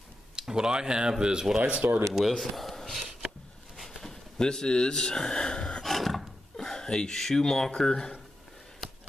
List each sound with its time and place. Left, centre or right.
0.4 s speech: centre
1.6 s speech: right
2.3 s speech: centre
3.0 s a sound: centre
4.4 s speech: centre
5.9 s filing: centre
8.8 s a sound: centre